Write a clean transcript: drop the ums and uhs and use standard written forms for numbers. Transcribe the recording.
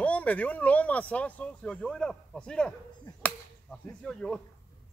No, me dio un lomazazo, se oyó, era así, era. Así se oyó.